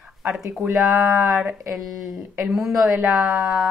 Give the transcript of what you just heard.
Articular el mundo de la